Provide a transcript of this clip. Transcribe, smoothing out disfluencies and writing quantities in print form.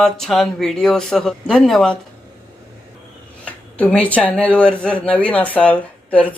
छान व्हिडिओसह. धन्यवाद. तुम्ही चॅनेलवर जर नवीन असाल तर.